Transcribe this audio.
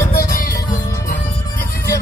Te digo, ni siquiera.